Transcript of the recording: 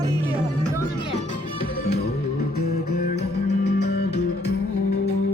നോവുകളെന്നതു.